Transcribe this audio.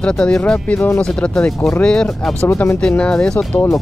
Trata de ir rápido, no se trata de correr, absolutamente nada de eso, todo lo